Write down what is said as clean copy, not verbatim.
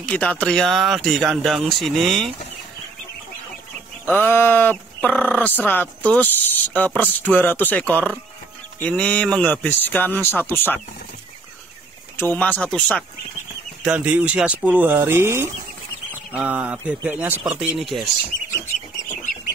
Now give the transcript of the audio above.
Kita trial di kandang sini per 200 ekor ini menghabiskan satu sak, cuma satu sak. Dan di usia 10 hari, nah, bebeknya seperti ini guys.